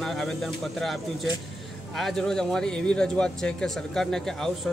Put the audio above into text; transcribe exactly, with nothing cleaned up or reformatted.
આવેદનપત્ર આપ્યું છે. આજ રોજ અમારી એવી રજૂઆત છે કે સરકારને કે આઉટસોર્સ.